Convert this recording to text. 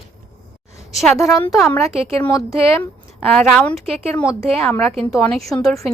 সাধারণত আমরা কেকের মধ্যে, রাউন্ড কেকের মধ্যে আমরা কিন্তু অনেক সুন্দর।